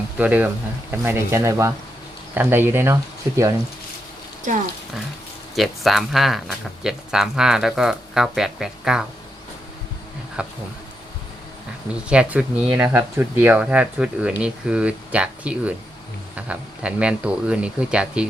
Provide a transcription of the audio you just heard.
ตัวเดิมนะจำไม่ได้จำได้บ่จำได้อยู่ได้เนาะชุดเดียวหนึง จ้า 735นะครับ735แล้วก็9889นะครับผมมีแค่ชุดนี้นะครับ ชุดเดียวถ้าชุดอื่นนี่คือจากที่อื่นนะครับถันแมนตัวอื่นนี่คือจากที่